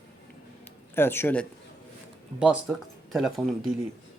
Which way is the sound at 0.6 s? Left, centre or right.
Centre.